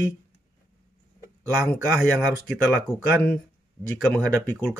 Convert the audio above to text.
Langkah yang harus kita lakukan jika menghadapi kulkas.